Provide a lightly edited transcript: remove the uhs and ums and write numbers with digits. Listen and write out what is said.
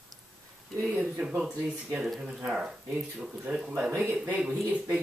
You guys are both of these together, him and her. They used to look identical. Like when he gets big,